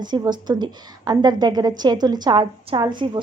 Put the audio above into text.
వస్తుంది. అందరి దగ్గర చేతులు చాల్సి.